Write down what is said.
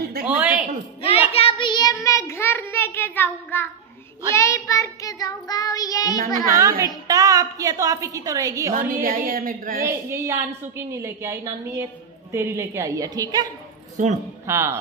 ओए। गाइस, अब ये मैं घर लेके जाऊंगा, यही पर के जाऊंगा, यही पर। हाँ बेटा, आपकी है तो आप ही की तो रहेगी। और ये आंसू की नहीं लेके आई नानी, ये तेरी लेके आई है, ठीक है? सुन। हाँ।